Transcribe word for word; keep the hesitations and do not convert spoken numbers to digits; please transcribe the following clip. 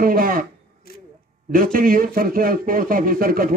District Youth Service and Sports Officer Kathua.